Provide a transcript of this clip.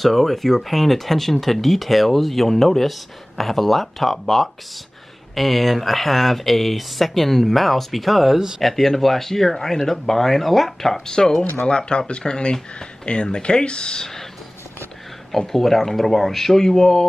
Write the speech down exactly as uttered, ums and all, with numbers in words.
So if you are paying attention to details, you'll notice I have a laptop box and I have a second mouse because at the end of last year, I ended up buying a laptop. So my laptop is currently in the case. I'll pull it out in a little while and show you all.